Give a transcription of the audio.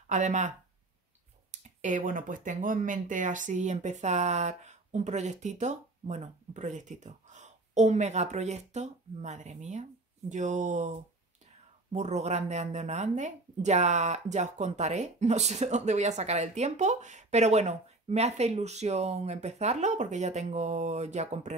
Además, bueno, pues tengo en mente así empezar un proyectito, bueno, un proyectito, un megaproyecto, madre mía, yo burro grande ande o no ande, ya os contaré, no sé de dónde voy a sacar el tiempo, pero bueno, me hace ilusión empezarlo porque ya compré.